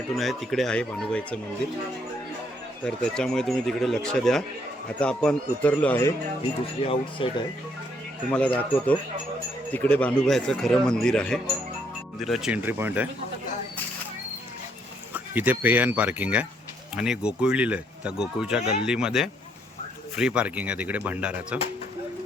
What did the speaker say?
आहे, तिकडे आहे भानुबाईचं मंदिर. तर त्याच्यामुळे तुम्ही तिकडे लक्ष द्या. आता आपण उतरलो आहे. ही दुसरी आउटसाईड आहे, तुम्हाला दाखवतो. तिकडे भानुबाईचं खरं मंदिर आहे. मंदिराची एंट्री पॉईंट आहे. इथे पे अँड पार्किंग आहे आणि गोकुळ लिहिलं आहे. त्या गोकुळच्या गल्लीमध्ये फ्री पार्किंग आहे तिकडे भंडाऱ्याचं.